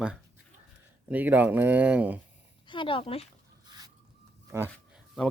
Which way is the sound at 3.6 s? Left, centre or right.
Centre.